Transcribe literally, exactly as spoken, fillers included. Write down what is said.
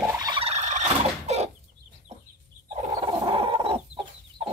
(no speech)